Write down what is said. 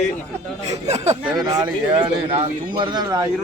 4 7 நான் சும்மா இருந்தா.